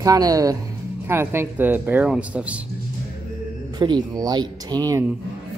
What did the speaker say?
Kind of think the barrel and stuff's pretty light tan.